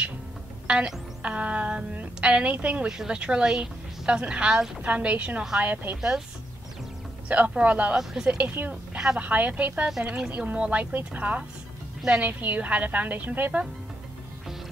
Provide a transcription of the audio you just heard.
And anything which literally doesn't have foundation or higher papers, so upper or lower, because if you have a higher paper, then it means that you're more likely to pass than if you had a foundation paper.